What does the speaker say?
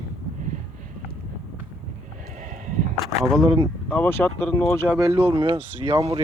Hava şartlarının ne olacağı belli olmuyor. Yağmur.